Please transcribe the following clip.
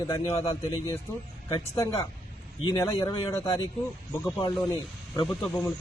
ధన్యవాదాలు తెలియజేస్తూ ఖచ్చితంగా ఈ నెల 27వ తారీఖు బుగ్గపాడులోని ప్రభుత్వ భూములు.